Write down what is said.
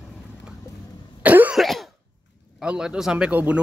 Allah itu sampai ke ubun.